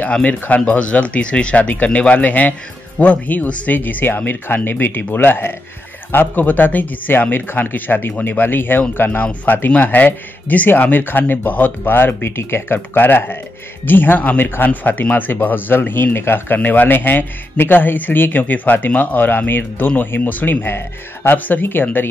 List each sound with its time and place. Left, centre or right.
0.1 s speech: left